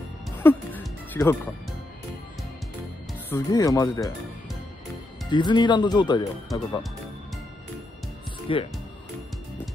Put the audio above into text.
違うか。すげえよ、マジで。ディズニーランド状態だよ、中が。すげえ。